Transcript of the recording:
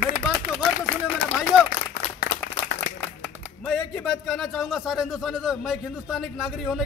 मेरी बात को गौर से सुने मेरे भाइयों। मैं एक ही बात कहना चाहूंगा सारे हिंदुस्तानी से, मैं एक हिंदुस्तानी नागरिक होने।